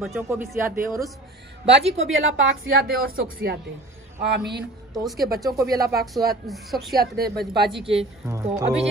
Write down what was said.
बच्चों को भी सेहत दे और उस बाजी को भी अल्लाह पाक सेहत दे और सुख सेहत दे, आमीन। तो उसके बच्चों को भी अल्लाह पाक सुख सेहत दे बाजी के। तो अभी।